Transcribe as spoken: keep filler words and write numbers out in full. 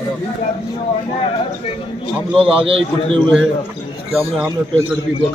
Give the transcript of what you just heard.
हम लोग आगे ही कुचले हुए हैं कि हमने हमने पैंसठ भी देखा।